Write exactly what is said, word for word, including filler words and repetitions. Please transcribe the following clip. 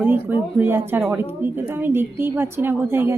ওদিক করে ঘুরে যাচ্ছে। আর অরিত্রীকে তো আমি দেখতেই পাচ্ছি না কোথায় গেছে।